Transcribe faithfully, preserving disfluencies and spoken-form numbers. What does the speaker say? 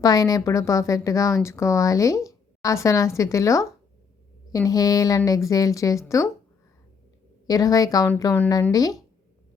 పైన ఎప్పుడు పర్ఫెక్ట్గా ఉంచుకోవాలి. ఆసన స్థితిలో inhale and exhale చేస్తూ ఇరవై కౌంట్లో ఉండండి.